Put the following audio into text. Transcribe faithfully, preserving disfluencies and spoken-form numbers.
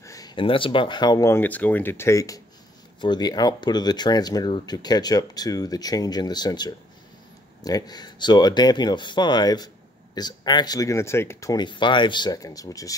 And that's about how long it's going to take for the output of the transmitter to catch up to the change in the sensor. Okay? So a damping of five is actually gonna take twenty-five seconds, which is